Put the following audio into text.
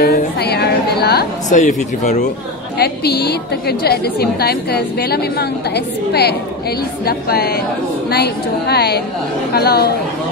Saya Arabella. Saya Fitri Farouk. Happy, terkejut at the same time because Bella memang tak expect at least dapat naik Johan. Kalau